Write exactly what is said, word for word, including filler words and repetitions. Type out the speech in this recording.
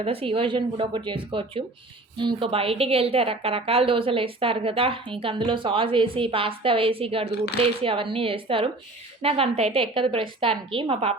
కదా, see version కూడా ఒకటి చేసుకోవచ్చు. ఇంకా బయటికి వెళ్తే రకరకాల దోశలు వేస్తారు కదా, ఇంకా అందులో సాస్ వేసి, పాస్తా వేసి, గడుగు గుడ్డేసి అవన్నీ చేస్తారు. నాకు అంత అయితే ఎక్కదు ప్రస్తుతానికి. మా పాప.